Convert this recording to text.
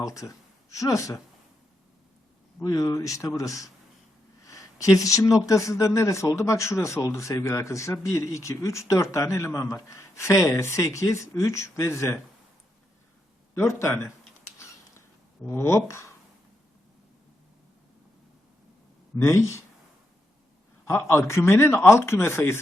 6. Şurası. Buyur işte burası. Kesişim noktası da neresi oldu? Bak şurası oldu sevgili arkadaşlar. 1, 2, 3, 4 tane eleman var. F, 8, 3 ve Z. 4 tane. Hop. Ney? Ha, kümenin alt küme sayısı.